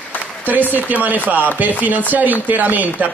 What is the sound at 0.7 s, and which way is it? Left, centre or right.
A man's voice, right.